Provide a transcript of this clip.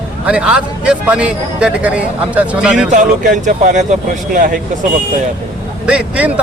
आणि आज तेच पाणी त्या ठिकाणी आमच्या तीन तालुक्यांच्या पाण्याचा प्रश्न आहे, कसं बघता यात? नाही, तीन.